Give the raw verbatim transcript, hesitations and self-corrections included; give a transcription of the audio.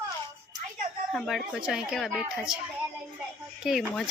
આ બાળકો જો અહીં કેવા બેઠા છે, કેવી મજા.